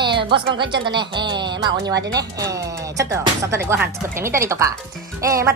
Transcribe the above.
ボスコンくんちゃんとね、まあお庭でね、ちょっと外でご飯作ってみたりとか、ま